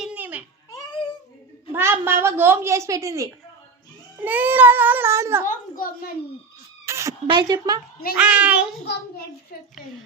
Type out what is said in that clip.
మా అమ్మ గోమ్ చేసి పెట్టింది. బాయ్ చెప్పమా.